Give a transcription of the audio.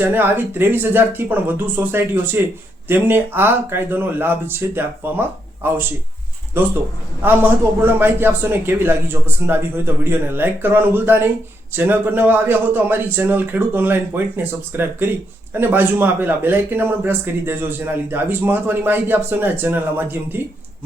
અને આવી 23,000થી પણ વધુ સોસાયટીઓ છે, તેમને આ કાયદાનો લાભ છે તે આપવામાં આવશે. દોસ્તો, આ મહત્વપૂર્ણ માહિતી આપ સૌને કેવી લાગી? જો પસંદ આવી હોય તો વિડીયોને લાઇક કરવાનું ભૂલતા નહીં. ચેનલ પર નવા આવ્યા હો તો અમારી ચેનલ ખેડૂત ઓનલાઈન પોઈન્ટને સબસ્ક્રાઇબ કરી અને બાજુમાં આપેલા બેલ આઇકનને પણ પ્રેસ કરી દેજો, જેના લીધે આવી જ મહત્વની માહિતી આપ સૌને આ ચેનલના માધ્યમથી.